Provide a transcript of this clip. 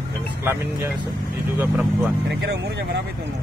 Jenis kelaminnya diduga perempuan. Kira-kira umurnya berapa itu?